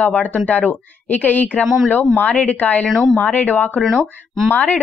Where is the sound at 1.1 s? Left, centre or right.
Left.